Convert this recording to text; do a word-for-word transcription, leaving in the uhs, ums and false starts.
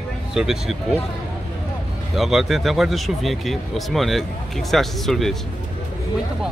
Sorvete de coco. Agora tem até um guarda-chuvinha aqui. Ô Simone, o que, que você acha desse sorvete? Muito bom.